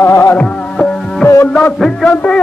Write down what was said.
او لس کندے۔